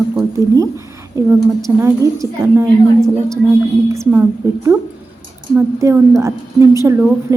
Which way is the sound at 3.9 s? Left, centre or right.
Centre.